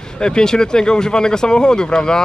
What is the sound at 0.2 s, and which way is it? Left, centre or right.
Speech, centre.